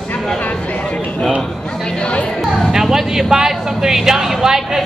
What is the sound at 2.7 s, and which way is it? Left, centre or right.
Speech, centre.